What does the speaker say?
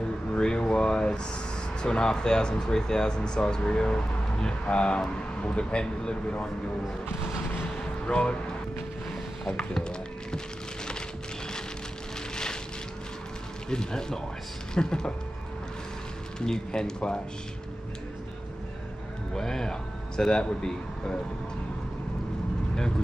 Reel wise, 2,500, 3,000 size reel. Yeah. Will depend a little bit on your rod. Have a feel of that. Isn't that nice? New Penn Clash. Wow. So that would be perfect. How good.